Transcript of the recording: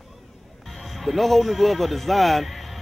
The no holding gloves are designed